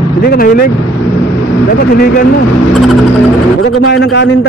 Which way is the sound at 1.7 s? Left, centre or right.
Left.